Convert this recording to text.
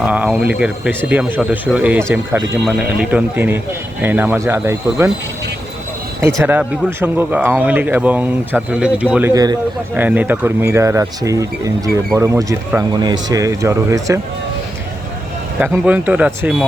আওয়ামী লীগের প্রেসিডিয়াম সদস্য AHM Khairuzzaman Liton তিনি নামাজ আদায় করবেন। এছাড়া বিপুল সংখ্যক আওয়ামী লীগ এবং ছাত্রলীগ, যুবলীগের নেতাকর্মীরা রাজশাহীর যে বড় মসজিদ প্রাঙ্গণে এসে জড়ো হয়েছে। এখন পর্যন্ত রাজশাহী।